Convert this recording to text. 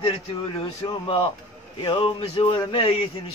درتو له سومة يوم زور ما يتنش.